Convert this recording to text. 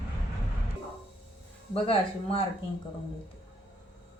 बघा, अशी मार्किंग करून घेते.